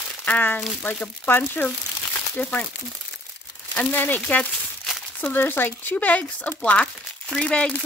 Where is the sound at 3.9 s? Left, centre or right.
Left.